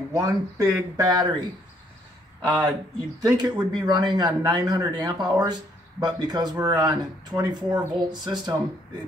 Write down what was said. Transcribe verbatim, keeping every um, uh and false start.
One big battery. Uh, you'd think it would be running on nine hundred amp hours, but because we're on twenty-four volt system, it